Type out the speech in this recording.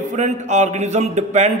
Different organism depend.